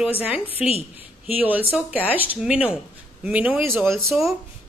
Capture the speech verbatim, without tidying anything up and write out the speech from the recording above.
And flea. He also catched minnow. Minnow is also